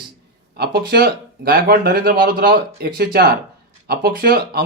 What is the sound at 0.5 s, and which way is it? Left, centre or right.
Speech, right.